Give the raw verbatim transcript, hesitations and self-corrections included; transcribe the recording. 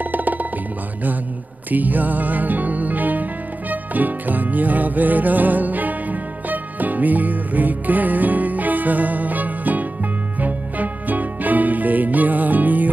Mi manantial, mi cañaveral, mi riqueza, mi leña, mi.